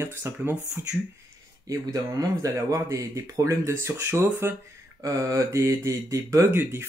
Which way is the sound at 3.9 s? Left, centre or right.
Right.